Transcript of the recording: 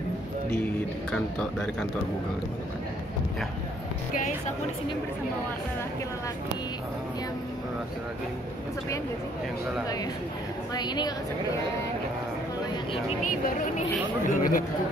Di kantor, dari kantor Google, teman-teman. Ya. Guys, aku di sini bersama lelaki-lelaki yang laki-laki kesepian gak sih? Ya enggak lah. Enggak ya. Kalau yang ini gak kesepian. Kalau yang ini nih baru nih.